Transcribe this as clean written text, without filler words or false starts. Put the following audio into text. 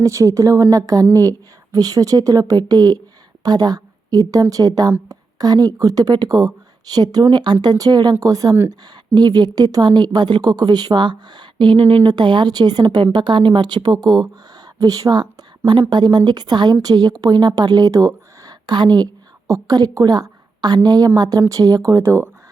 చేతిలో ఉన్న గన్ని విశ్వ చేతిలో పెట్టి, పద యుద్ధం చేద్దాం, కానీ గుర్తుపెట్టుకో, శత్రువుని అంతం చేయడం కోసం నీ వ్యక్తిత్వాన్ని వదులుకోకు విశ్వ. నేను నిన్ను తయారు చేసిన పెంపకాన్ని మర్చిపోకు విశ్వ. మనం 10 మందికి సాయం చెయ్యకపోయినా పర్లేదు, కానీ ఒక్కరికి కూడా అన్యాయం మాత్రం చేయకూడదు.